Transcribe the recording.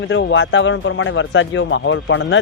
મિત્રો, વાતાવરણ પ્રમાણે વરસાદ જેવો માહોલ પણ નથી.